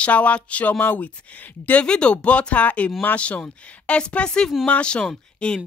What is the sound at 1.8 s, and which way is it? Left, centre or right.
Speech, centre.